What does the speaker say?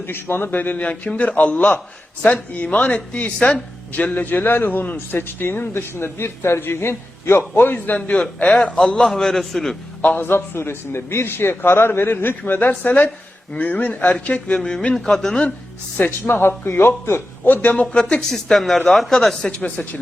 Düşmanı belirleyen kimdir? Allah. Sen iman ettiysen Celle Celaluhu'nun seçtiğinin dışında bir tercihin yok. O yüzden diyor eğer Allah ve Resulü Ahzab suresinde bir şeye karar verir hükmederseler mümin erkek ve mümin kadının seçme hakkı yoktur. O demokratik sistemlerde arkadaş seçme seçilmez.